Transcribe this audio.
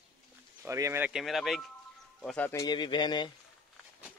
और ये मेरा कैमरा बैग और साथ में ये भी बहन है।